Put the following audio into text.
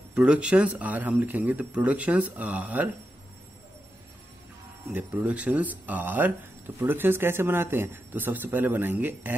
Productions are, हम लिखेंगे the productions are, तो प्रोडक्शंस कैसे बनाते हैं, तो सबसे पहले बनाएंगे।